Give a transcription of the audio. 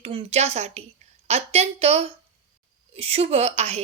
तुमच्यासाठी अत्यंत शुभ आहे.